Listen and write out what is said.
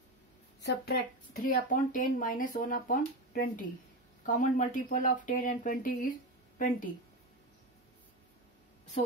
Subtract 3 upon 10 minus 1 upon 20. Common multiple of 10 and 20 is 20. So